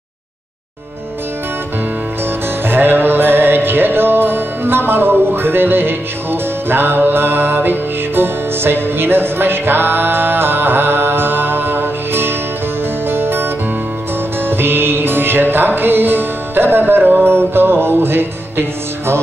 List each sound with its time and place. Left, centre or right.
2.7 s music: right